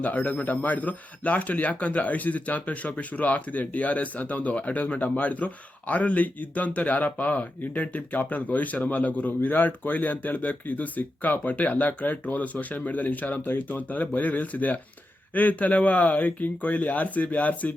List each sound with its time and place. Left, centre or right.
0.0 s a man's voice: left